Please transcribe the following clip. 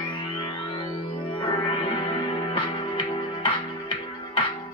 (no speech)